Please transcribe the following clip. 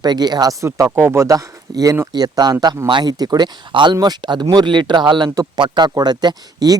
ರೂಪಾಯಿಗೆ ಹಸು ತಗೋಬೋದಾ, ಏನು ಎತ್ತ ಅಂತ ಮಾಹಿತಿ ಕೊಡಿ. ಆಲ್ಮೋಸ್ಟ್ 13 ಲೀಟ್ರ್ ಹಾಲಂತೂ ಪಕ್ಕಾ ಕೊಡುತ್ತೆ ಈಗ.